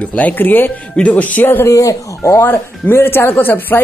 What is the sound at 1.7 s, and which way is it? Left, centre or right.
Speech, left.